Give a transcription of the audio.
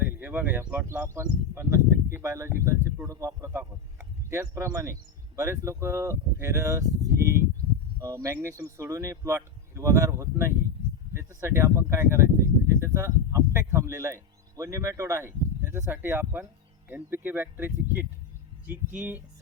हे बघा, या प्लॉटला आपण 50% बायोलॉजिकलचे प्रोडक्ट वापरत आहोत. त्याचप्रमाणे बरेच लोक ferrous, zinc, magnesium सोडूनही प्लॉट हिरवागार होत नाही. त्याच्यासाठी आपण काय करायचं आहे, म्हणजे त्याचा अपटेक थांबलेला आहे व निमॅटोड आहे, त्याच्यासाठी आपण NPK बॅक्टेरियाची किट जी की.